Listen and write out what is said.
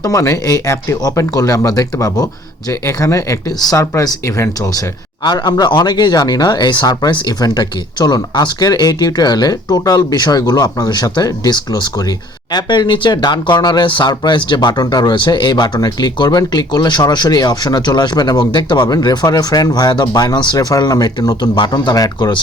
বর্তমানে এই অ্যাপটি ওপেন করলে আমরা দেখতে পাবো যে এখানে একটি সারপ্রাইজ ইভেন্ট চলছে। আর আমরা অনেকেই জানি না এই সারপ্রাইজ ইভেন্টটা কি। চলুন আজকের এই টিউটোরিয়ালে টোটাল বিষয়গুলো আপনাদের সাথে ডিসক্লোজ করি। অ্যাপের নিচে ডান কর্নারে সারপ্রাইজ যে বাটনটা রয়েছে এই বাটনে ক্লিক করবেন। ক্লিক করলে সরাসরি এই অপশনে চলে আসবেন এবং দেখতে পাবেন refer a friend via the Binance referral নামে একটি নতুন বাটন তারা অ্যাড করেছে।